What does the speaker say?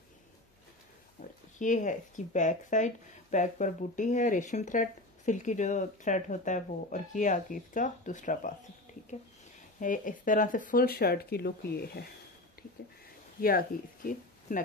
और ये है इसकी back side, back पर बूटी है, रेशम थ्रेड, सिल्की जो थ्रेड होता है वो, और ये आगे इसका दूसरा पास है, ठीक है। इस तरह से फुल शर्ट की लुक ये है, ठीक है। ये आ गई इसकी।